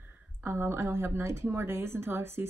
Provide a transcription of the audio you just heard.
I only have 19 more days until our C.